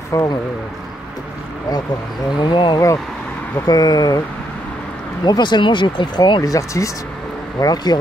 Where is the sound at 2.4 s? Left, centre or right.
Left.